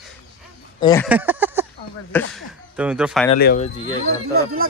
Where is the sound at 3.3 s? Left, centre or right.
Left.